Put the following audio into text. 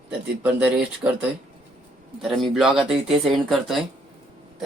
तर तिथपर्यंत रेस्ट करतोय. तर मी ब्लॉग आता इथेच एंड करतोय.